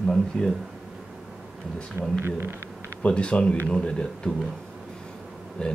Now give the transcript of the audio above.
None here, and there's one here. But this one we know that there are two. And